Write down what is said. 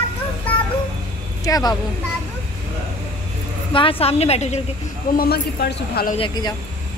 बाबू। क्या बाबू? बाबू। वहाँ सामने बैठो चल के, वो मम्मा की पर्स उठा लो जाके, जाओ।